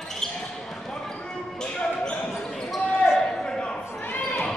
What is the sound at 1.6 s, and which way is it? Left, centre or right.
Basketball bounce, centre.